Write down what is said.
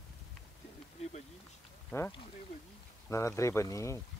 Bre bãnji. Ha? Bre bãnji. Na, na, dre bãnji.